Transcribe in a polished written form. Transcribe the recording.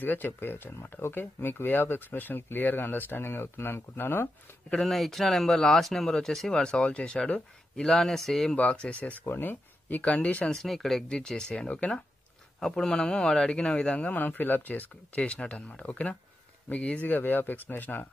చెప్పేయచ్చు అనమాట. ఓకే, మీకు way of explanation క్లియర్గా అండర్స్టాండింగ్ అవుతుంది అనుకుంటున్నాను. ఇక్కడ ఉన్న ఇచ్చిన number last number వచ్చేసి వాడు సాల్వ్ చేశాడు. ఇలానే సేమ్ బాక్స్ వేసేసుకొని ఈ కండిషన్స్ని ఇక్కడ ఎగ్జిట్ చేసేయండి. ఓకేనా, అప్పుడు మనము వాడు అడిగిన విధంగా మనం ఫిల్అప్ చేసినట్టు అనమాట. ఓకేనా, మీకు ఈజీగా way of explanation.